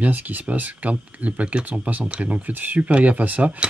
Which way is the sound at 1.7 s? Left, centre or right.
Right.